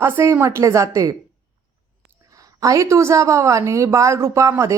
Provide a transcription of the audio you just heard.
असेही म्हटले जाते. आई तुळजाभवानी बालरूपामध्ये.